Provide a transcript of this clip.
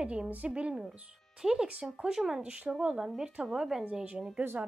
Bilmiyoruz. T-Rex'in kocaman dişleri olan bir tavuğa benzeyeceğini göz ardı